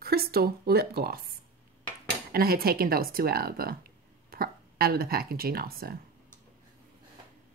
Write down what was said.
Crystal Lip Gloss. And I had taken those two out of the packaging also.